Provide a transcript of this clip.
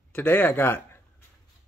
Today I got